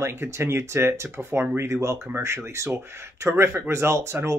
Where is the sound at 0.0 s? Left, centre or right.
Right.